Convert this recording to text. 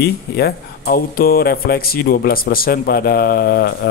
Ya, auto refleksi 12% pada.